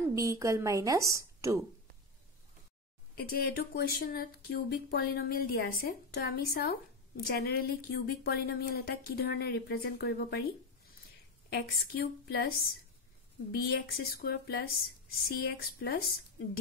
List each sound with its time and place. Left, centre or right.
0.1 s a woman's voice: centre
3.2 s speech: left
11.5 s speech: left